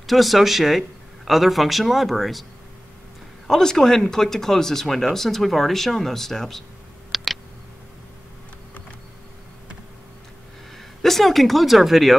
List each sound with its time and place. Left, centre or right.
0.0 s a man's voice: centre
3.4 s speech: centre
7.1 s a sound: centre
11.0 s a man's voice: centre